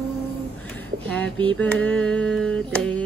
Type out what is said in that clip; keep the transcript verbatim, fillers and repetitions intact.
Happy birthday.